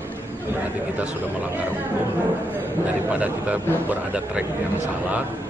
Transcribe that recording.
Berarti kita sudah melanggar hukum. Daripada kita berada track yang salah.